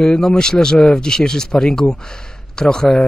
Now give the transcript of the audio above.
No myślę, że w dzisiejszym sparingu trochę